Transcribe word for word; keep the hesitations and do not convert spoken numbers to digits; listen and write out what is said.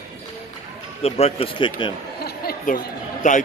The breakfast kicked in. The